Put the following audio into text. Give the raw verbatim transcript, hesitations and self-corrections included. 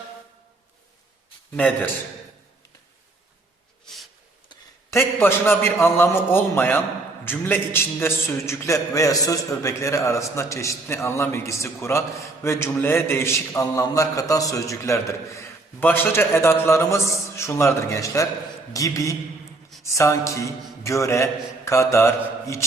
Nedir? Tek başına bir anlamı olmayan, cümle içinde sözcükler veya söz öbekleri arasında çeşitli anlam ilgisi kuran ve cümleye değişik anlamlar katan sözcüklerdir. Başlıca edatlarımız şunlardır gençler. Gibi, sanki, göre, kadar,